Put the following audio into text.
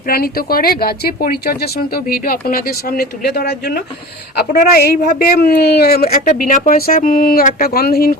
প্রাণিত করে গাছের পরিচর্যা সংক্রান্ত ভিডিও আপনাদের সামনে তুলে ধরার জন্য। আপনারা এইভাবে একটা বিনা পয়সা একটা গন্ধহীন।